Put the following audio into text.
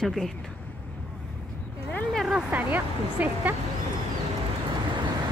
Que esto. Catedral de Rosario es esta.